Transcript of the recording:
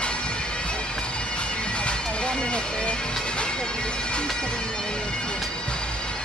Huomenna.